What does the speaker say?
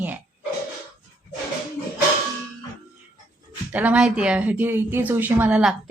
आहे. त्याला माहिती आहे तीच उशी मला लागते.